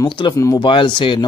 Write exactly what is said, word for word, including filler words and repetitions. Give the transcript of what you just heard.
मुख्तलिफ मोबाइल से।